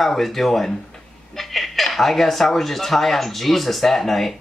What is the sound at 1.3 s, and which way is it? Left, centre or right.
Speech, centre.